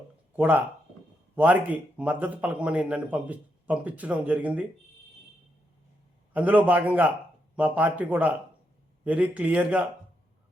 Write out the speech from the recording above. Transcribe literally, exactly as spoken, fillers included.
కూడా వారికి మద్దతు పలకమని నన్ను పంపి పంపించడం జరిగింది. అందులో భాగంగా మా పార్టీ కూడా వెరీ క్లియర్గా.